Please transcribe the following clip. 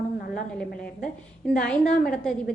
நல்ல நிலைமையில இருந்து இந்த 5ஆம் இடத்த அதிபதி.